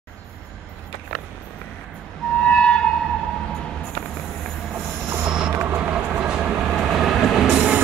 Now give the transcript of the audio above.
(no speech)